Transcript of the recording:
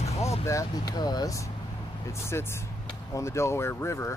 Called that because it sits on the Delaware River.